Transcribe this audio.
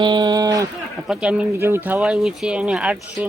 50 minute જેવું થવા આવ્યું છે અને 800.